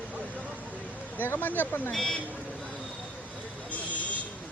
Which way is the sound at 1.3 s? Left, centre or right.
Left.